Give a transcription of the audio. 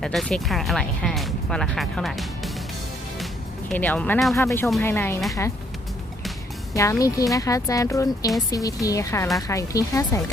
ดี๋ยวจะเช็คทางอะไหล่ให้ว่าราคาเท่าไหร่ โอเค เดี๋ยวมะนาวพาไปชมภายในนะคะ ย้ำอีกทีนะคะแจ๊สรุ่น SCVT ค่ะ ราคาอยู่ที่